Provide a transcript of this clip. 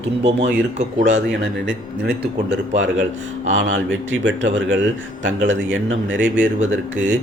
துன்பமோ இருக்கக்கூடாது என நினைத்து கொண்டிருப்பார்கள். ஆனால் வெற்றி பெற்றவர்கள் தங்களது எண்ணம் நிறைவேறுவதற்கு.